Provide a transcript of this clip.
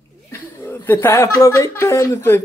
Você tá aproveitando, seu